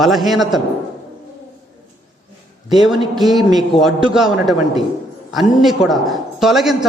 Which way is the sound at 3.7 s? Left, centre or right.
Left.